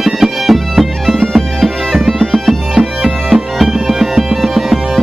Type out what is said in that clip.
(no speech)